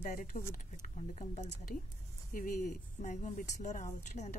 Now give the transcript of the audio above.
డైరెక్ట్గా గుర్తుపెట్టుకోండి కంపల్సరీ. ఇవి మ్యాక్సిమం బిట్స్లో రావచ్చు, లేదంటే.